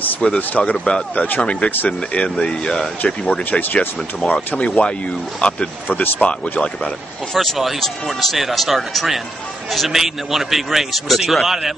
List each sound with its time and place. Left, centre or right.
0.4 s speech: left
3.4 s speech: left
4.6 s speech: left
7.3 s a man's voice: centre